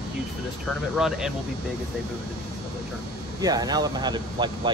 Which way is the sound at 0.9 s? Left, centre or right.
Centre.